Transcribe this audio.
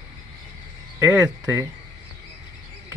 Este.